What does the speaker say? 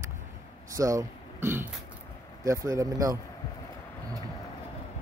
So definitely let me know.